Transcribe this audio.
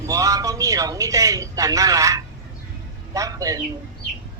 บ่มีดอก มีแต่อันนั่นล่ะ ครับ เป็น